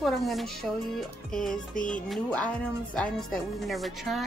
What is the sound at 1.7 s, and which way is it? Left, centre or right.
Music, left.